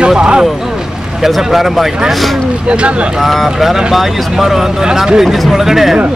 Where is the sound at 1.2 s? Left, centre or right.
Centre.